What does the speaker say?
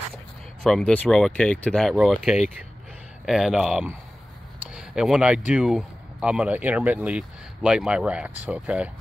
From this row of cake to that row of cake. And when I do, I'm gonna intermittently light my racks, okay?